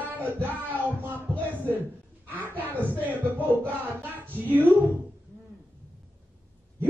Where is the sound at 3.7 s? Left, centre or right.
Right.